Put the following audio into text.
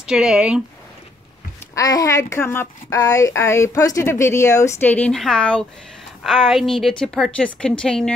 Yesterday, I had come up, I posted a video stating how I needed to purchase